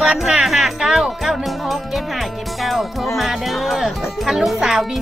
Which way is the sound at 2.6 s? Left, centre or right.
Centre.